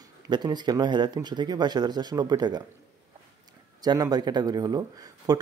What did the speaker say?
বেতন স্কেল 9,300 থেকে 22,490 টাকা। 4 নম্বর ক্যাটাগরি হলো ফটো।